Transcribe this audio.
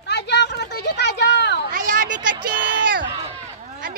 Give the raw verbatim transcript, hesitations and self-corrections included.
Tajong nomor tujuh Tajong. Ayo adik kecil.